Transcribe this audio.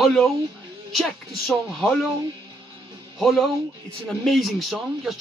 Hollow. Check the song Hollow. Hollow, it's an amazing song. Just